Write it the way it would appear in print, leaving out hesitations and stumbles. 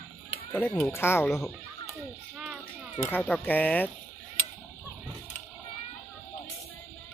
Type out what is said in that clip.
ก็เรียกหุงข้าวแล้ว หุงข้าวค่ะ หุงข้าวเตาแก๊ส